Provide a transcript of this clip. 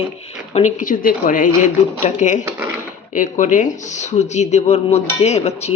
অনেক কিছু দিয়ে করে। এই যে দুধটাকে এ করে সুজি দেবর মধ্যে, এবার।